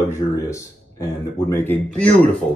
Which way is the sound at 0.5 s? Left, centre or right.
Centre.